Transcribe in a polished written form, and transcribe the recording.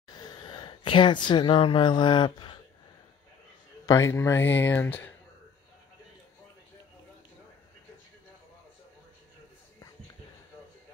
Cat sitting on my lap, biting my hand.